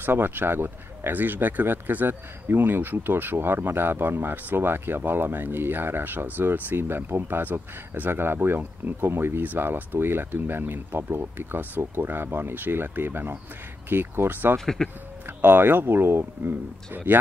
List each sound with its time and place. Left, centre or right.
0.0 s speech: right
14.6 s speech: centre
15.2 s speech: right